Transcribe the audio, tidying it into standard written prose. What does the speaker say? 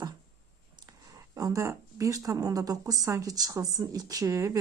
Onda 1,9 sanki çıxılsın 2.